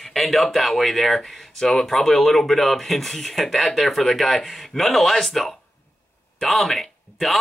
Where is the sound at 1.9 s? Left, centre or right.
Centre.